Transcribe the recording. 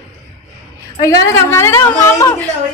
ওই গানে দাও, গানে দাও মামা।